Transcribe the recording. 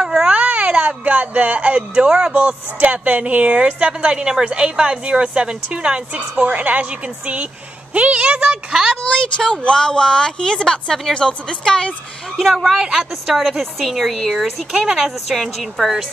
All right, I've got the adorable Stefan here. Stefan's ID number is 85072964, and as you can see, he is a cuddly Chihuahua. He is about 7 years old, so this guy is, you know, right at the start of his senior years. He came in as a stray on June 1st.